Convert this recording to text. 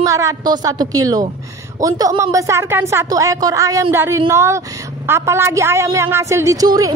500 1 kilo. Untuk membesarkan satu ekor ayam dari nol, apalagi ayam yang hasil dicuri.